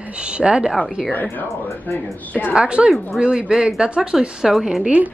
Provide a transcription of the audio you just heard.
Shed out here. I know, that thing is... It's actually really big. That's actually so handy.